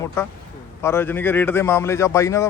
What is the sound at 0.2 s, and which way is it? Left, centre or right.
Speech, centre.